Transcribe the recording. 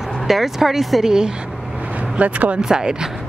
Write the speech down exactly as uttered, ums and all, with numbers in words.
There's Party City. Let's go inside.